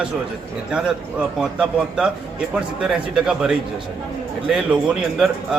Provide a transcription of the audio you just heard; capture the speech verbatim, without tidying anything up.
છે, એ ત્યાં પહોંચતા પહોંચતા એ પણ સિત્તેર એંસી ટકા ભરાઈ જ જશે. એટલે લોકોની અંદર.